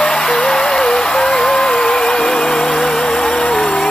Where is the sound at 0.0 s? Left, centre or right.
Centre.